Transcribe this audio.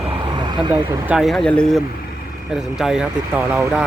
ท่านใดสนใจฮะอย่าลืมท่านใดสนใจครับติดต่อเราได้